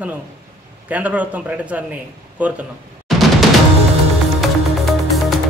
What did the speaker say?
కేంద్ర ప్రభుత్వం ప్రకటించాలని కోరుతున్నాం.